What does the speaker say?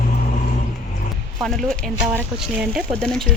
పనులు ఎంతవరకు వచ్చినాయి అంటే పొద్దున్న నుంచి.